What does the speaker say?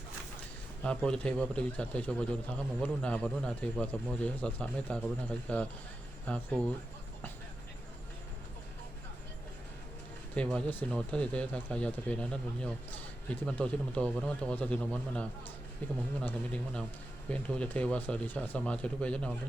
Āpo ca devā paṭhavī ca tejo vāyo tadāgamuṃ, varuṇā vāruṇā devā somo ca yasasā saha, mettākaruṇākāyikā āgū devā yasassino. Dasete dasadhā kāyā sabbe nānattavaṇṇino, iddhimanto jutimanto vaṇṇavanto yasassino, modamānā abhikkāmuṃ bhikkhūnaṃ samitiṃ vanaṃ. Veṇḍū ca devā sahalī ca asamā ca duve yamā,